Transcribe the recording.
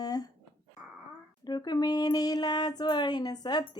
रुक्मिणीला चोळीन सत्य.